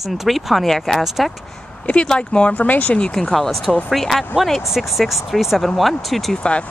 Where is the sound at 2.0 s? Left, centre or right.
Centre.